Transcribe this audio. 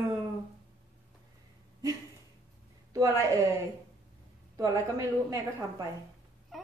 ตัวอะไรเอ่ย ตัวอะไรก็ไม่รู้แม่ก็ทำไป